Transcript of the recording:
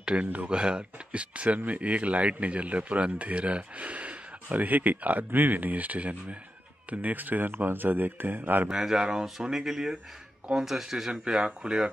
Train ढुका है। Station में एक लाइट नहीं जल रहा है, पूरा अंधेरा है और एक आदमी भी नहीं है स्टेशन में। तो नेक्स्ट स्टेशन कौन सा देखते हैं। और मैं जा रहा हूँ सोने के लिए, कौन सा स्टेशन पे आँख खुलेगा।